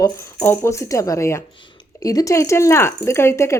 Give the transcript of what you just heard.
ഓപ്പോസിറ്റാണ് പറയുക. ഇത് ടൈറ്റല്ല, ഇത് കഴുത്തെ.